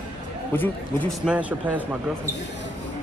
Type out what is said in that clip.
Would you smash or pass my girlfriend?